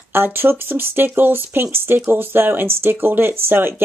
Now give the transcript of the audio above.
I took some stickles, pink stickles though, and stickled it so it